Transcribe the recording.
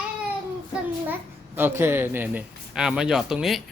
โอเคเนี่ยนี่มาหยอดตรงนี้